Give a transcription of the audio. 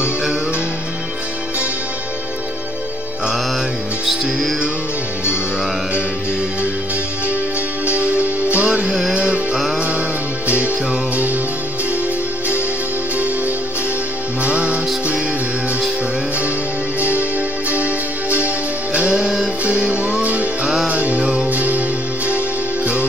Else. I am still right here. What have I become? My sweetest friend. Everyone I know goes.